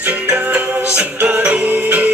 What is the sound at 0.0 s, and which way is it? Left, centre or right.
Music, right.